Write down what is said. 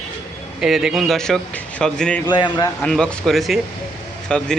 এই যে দেখুন দর্শক, সব জিনিসগুলাই আমরা আনবক্স করেছি, সব জিনিস।